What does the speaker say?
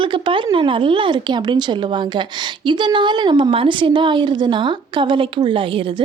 உங்களுக்கு பாரு நான் நல்லா இருக்கேன் அப்படின்னு சொல்லுவாங்க. இதனால் நம்ம மனசு என்ன ஆயிடுதுன்னா கவலைக்கு உள்ளாயிருது.